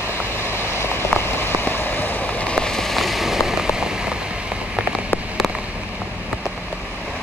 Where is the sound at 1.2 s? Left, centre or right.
Left.